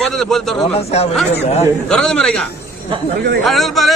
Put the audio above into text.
పోతే పోతే దొరకదు మరి. దొరకదు మరి ఇక. 200 రూపాయలు.